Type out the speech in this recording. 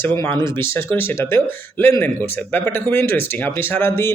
এবং মানুষ বিশ্বাস করে সেটাতেও লেনদেন করছে। ব্যাপারটা খুব ইন্টারেস্টিং। আপনি সারাদিন